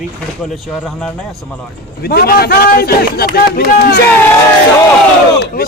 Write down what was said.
खडकवल्याशिवाय राहणार नाही असं मला वाटतं. विद्यमान आमदाराकडून सांगितलं जातंय.